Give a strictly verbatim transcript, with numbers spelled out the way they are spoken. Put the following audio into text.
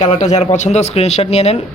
কালারটা যার পছন্দ স্ক্রিনশট নিয়ে নেন।